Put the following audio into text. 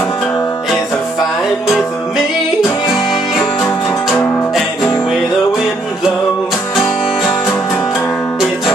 is fine with me. Any way the wind blows, it's